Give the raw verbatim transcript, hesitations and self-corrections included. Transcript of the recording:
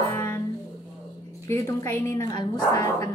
Pwede itong kainin ng almusal,